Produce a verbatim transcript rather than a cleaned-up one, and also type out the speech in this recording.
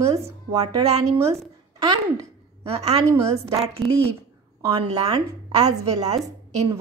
Water animals and uh, animals that live on land as well as in